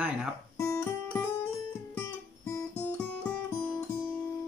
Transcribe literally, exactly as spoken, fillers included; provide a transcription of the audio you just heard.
ายๆนะครับ